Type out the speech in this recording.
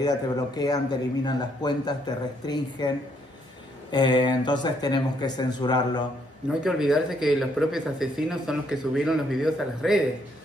Te bloquean, te eliminan las cuentas, te restringen. Entonces tenemos que censurarlo. No hay que olvidarse que los propios asesinos son los que subieron los videos a las redes.